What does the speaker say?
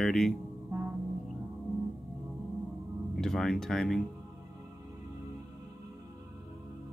Divine timing.